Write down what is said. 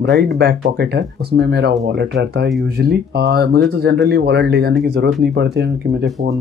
Right back pocket है उसमें मेरा वॉलेट रहता है यूजुअली। मुझे तो जनरली वॉलेट ले जाने की ज़रूरत नहीं पड़ती है क्योंकि मुझे फ़ोन।